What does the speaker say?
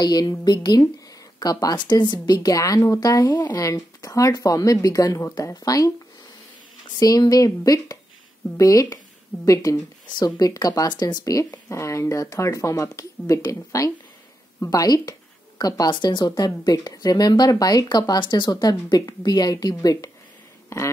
Begin का past tense began होता है and third form में बिगन होता है। Fine. Same way bit, bit, bitten. So bit का past tense bit and third form आपकी बिटन। फाइन। बाइट का पास्ट टेंस होता है bit. Remember bite का पास्ट टेंस होता है bit, BIT bit.